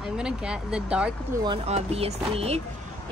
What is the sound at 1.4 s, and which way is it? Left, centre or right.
Speech, centre.